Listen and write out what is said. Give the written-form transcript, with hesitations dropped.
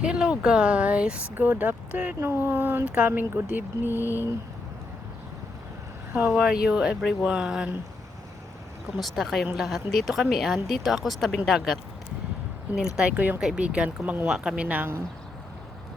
Hello guys, good afternoon, coming good evening. How are you everyone? Kumusta kayong lahat? Dito kami, dito ako sa tabing dagat. Hinintay ko yung kaibigan ko, manguha kami ng